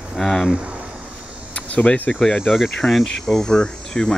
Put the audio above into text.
So basically I dug a trench over to my